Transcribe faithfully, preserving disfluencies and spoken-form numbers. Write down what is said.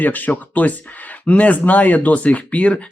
Якщо хтось не знає до сих пір.